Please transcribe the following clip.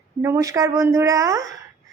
নমস্কার বন্ধুরা।